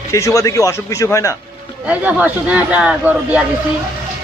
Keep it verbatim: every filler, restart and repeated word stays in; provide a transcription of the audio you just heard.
সেই সুবাদে কি অসুখ বিসুখ হয় না? এই যে পরশু দিন একটা গরু দিয়া দিছি।